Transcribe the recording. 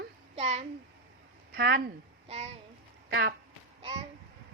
จัน พัน จัน กับ จัน